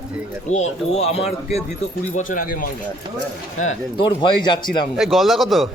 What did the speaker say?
ও আমাকে দিত 20 বছর আগে মাংস। হ্যাঁ, তোর ভয়েই যাচ্ছিলাম না। এই গলদা কত?